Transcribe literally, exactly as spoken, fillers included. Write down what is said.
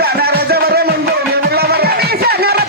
ரசவர முன்பு உள்ளவர. மீச.